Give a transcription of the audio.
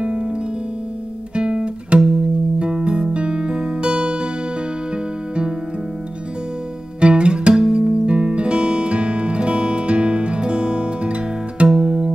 (no speech)